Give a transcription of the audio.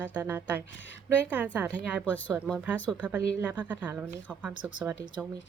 รัตนตรัย ด้วยการสาธยายบทสวดมนต์พระสูตรพระปริตรและพระคาถาเหล่านี้ ขอความสุขสวัสดีจงมี